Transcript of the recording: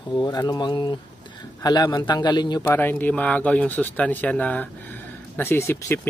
O anumang halaman, tanggalin nyo para hindi maagaw yung sustansya na nasisipsip.